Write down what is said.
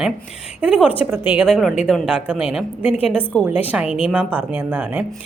ഇതിന് കുറച്ച് പ്രത്യേകതകളുണ്ട് ഇത് ഉണ്ടാക്കുന്നതിന്. ഇതെനിക്ക് എന്റെ സ്കൂളിലെ ഷൈനി മാം പറഞ്ഞു തന്നതാണ്.